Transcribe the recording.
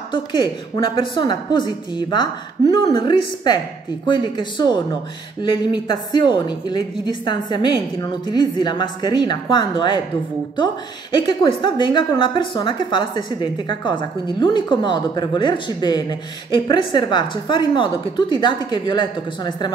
Che una persona positiva non rispetti quelli che sono le limitazioni, i distanziamenti, non utilizzi la mascherina quando è dovuto e che questo avvenga con una persona che fa la stessa identica cosa. Quindi l'unico modo per volerci bene e preservarci e fare in modo che tutti i dati che vi ho letto, che sono estremamente